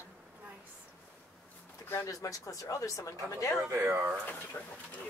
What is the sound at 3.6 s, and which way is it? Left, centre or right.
Speech, right.